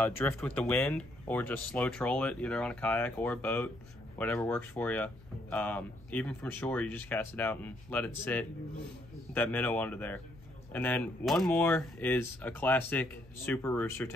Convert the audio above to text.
Drift with the wind or just slow troll it, either on a kayak or a boat, whatever works for you. Even from shore, you just cast it out and let it sit, that minnow under there. And then one more is a classic Super Rooster.